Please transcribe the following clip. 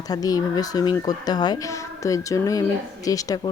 দিয়ে এইভাবে সুইমিং করতে হয়। তো এর জন্যই আমি চেষ্টা।